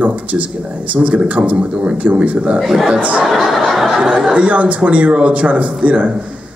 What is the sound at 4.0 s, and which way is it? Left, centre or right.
Speech, centre.